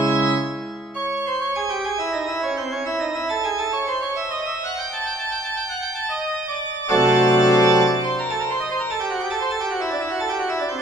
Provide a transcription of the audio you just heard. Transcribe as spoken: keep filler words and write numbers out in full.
(no speech)